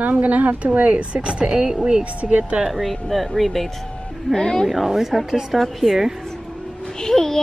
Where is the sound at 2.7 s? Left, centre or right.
Centre.